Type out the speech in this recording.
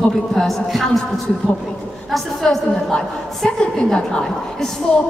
Public person accountable to the public. That's the first thing I'd like. Second thing I'd like is for